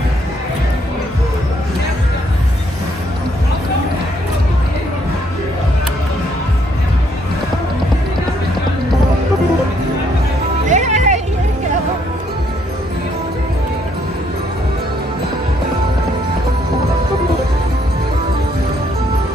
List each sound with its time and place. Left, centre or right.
10.7 s music: right